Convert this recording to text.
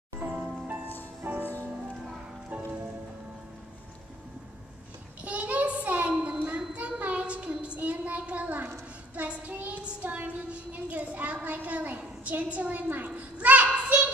It is said the month of March comes in like a lion, blustery and stormy, and goes out like a lamb, gentle and mild. Let's sing.